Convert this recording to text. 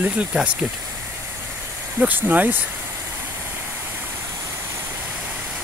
Little casket. Looks nice.